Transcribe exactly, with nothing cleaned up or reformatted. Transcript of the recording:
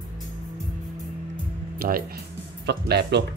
Đây, rất đẹp luôn.